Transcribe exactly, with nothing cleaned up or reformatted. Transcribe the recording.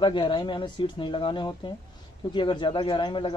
गहराई में हमें सीड्स नहीं लगाने होते हैं, क्योंकि अगर ज़्यादा गहराई में लगा।